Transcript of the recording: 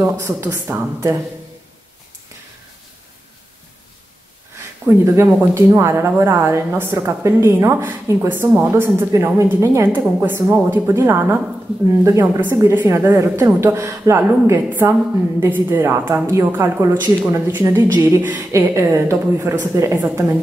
Sottostante. Quindi dobbiamo continuare a lavorare il nostro cappellino in questo modo, senza più né aumenti né niente. Con questo nuovo tipo di lana dobbiamo proseguire fino ad aver ottenuto la lunghezza desiderata. Io calcolo circa una decina di giri e dopo vi farò sapere esattamente.